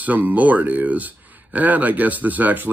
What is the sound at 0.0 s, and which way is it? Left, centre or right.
Speech, right.